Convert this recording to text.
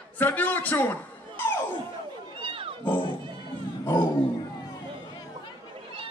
It's a new tune. Oh. Oh.